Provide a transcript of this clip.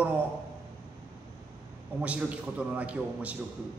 の面白きことのなきを面白く。